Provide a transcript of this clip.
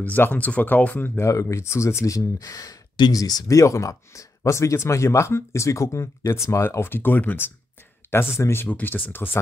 Sachen zu verkaufen, ja, irgendwelche zusätzlichen Dingsies, wie auch immer. Was wir jetzt mal hier machen, ist, wir gucken jetzt mal auf die Goldmünzen. Das ist nämlich wirklich das Interessante.